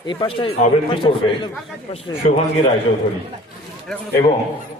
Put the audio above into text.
আবৃত্তি করবে শুভাঙ্গী রায়চৌধুরী এবং।